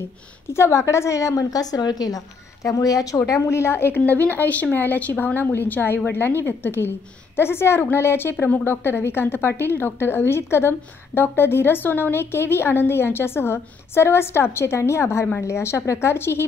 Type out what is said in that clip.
तिचा वाकडा झालेला मणका सरळ केला. त्यामुळे या छोट्या मुलीला एक नवीन आयुष्य मिळाल्याची भावना मुलींच्या आई-वडिलांनी व्यक्त केली. तसेच या रुग्णालयाचे प्रमुख doctor Ravikant Patil, doctor Abhijit Kadam, doctor Dheeraj Sonawane, KV Anand यांच्यासह सर्व स्टाफचे त्यांनी आभार मानले. अशा प्रकारची ही.